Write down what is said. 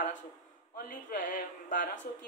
1200, only 1200 की।